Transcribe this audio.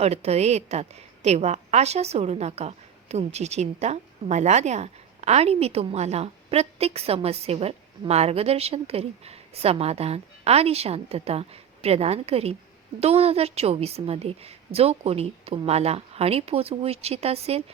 अडथळे येतात तेव्हा आशा सोडू नका. तुमची चिंता मला द्या आणि मी तुम्हाला प्रत्येक समस्येवर मार्गदर्शन करीन, समाधान आणि शांतता प्रदान करीन. 2024मध्ये जो कोणी तुम्हाला हानी पोचवू इच्छित असेल.